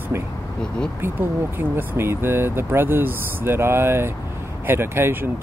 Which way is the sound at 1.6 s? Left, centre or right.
Right.